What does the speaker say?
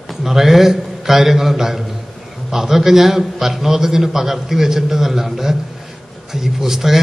നിറയെ കാര്യങ്ങളുണ്ടായിരുന്നു. അപ്പം അതൊക്കെ ഞാൻ പരമാവധി ഇങ്ങനെ പകർത്തി വെച്ചിട്ടുണ്ടെന്നല്ലാണ്ട് ഈ പുസ്തകം.